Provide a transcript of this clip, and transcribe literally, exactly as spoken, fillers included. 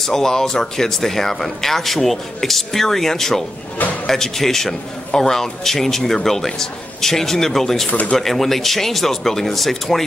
Allows our kids to have an actual experiential education around changing their buildings, changing their buildings for the good. And when they change those buildings and save twenty